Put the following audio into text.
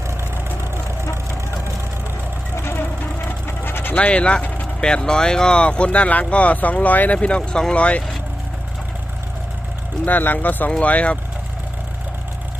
ไร่ละ800ก็คนด้านหลังก็200นะพี่น้อง200คนด้านหลังก็200ครับ